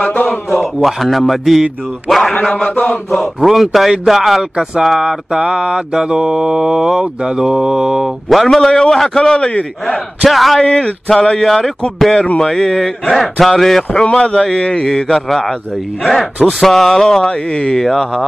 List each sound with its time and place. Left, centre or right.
0.0 s a sound: left
0.3 s a sound: centre
2.0 s speech: centre
2.8 s speech: left
3.3 s speech: centre
5.0 s mantra: centre
8.3 s a man's voice: centre
9.2 s speech: centre
10.2 s speech: centre
10.6 s a man's voice: centre
14.1 s speech: centre
17.3 s speech: left
17.8 s a man's voice: centre